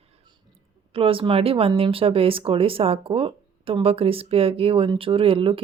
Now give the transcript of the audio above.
Close ಮಾಡಿ 1 ನಿಮಿಷ ಬೇಯಿಸ್ಕೊಳ್ಳಿ, ಸಾಕು. ತುಂಬ ಕ್ರಿಸ್ಪಿಯಾಗಿ ಒಂಚೂರು ಎಲ್ಲೂ.